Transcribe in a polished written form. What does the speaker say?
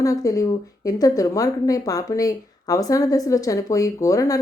నాకు తెలియవు. ఎంత దుర్మార్గుడినై పాపినై అవసాన దశలో చనిపోయి ఘోర.